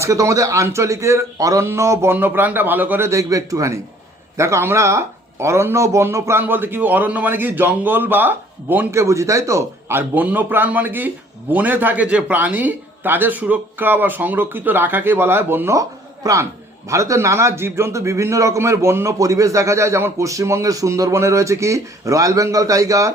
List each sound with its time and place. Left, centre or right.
0.0 s a man's voice: right
2.1 s a man's voice: right
3.1 s a man's voice: right
8.9 s a man's voice: right
10.0 s a man's voice: right